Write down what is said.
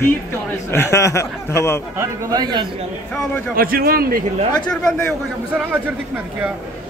Deyip de orası. Tamam. Hadi kolay gelsin. Sağ ol hocam. Acır var mı Bekirler? Acır bende yok hocam. Bu sene acır dikmedik ya.